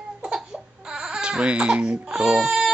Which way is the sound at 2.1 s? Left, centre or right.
Centre.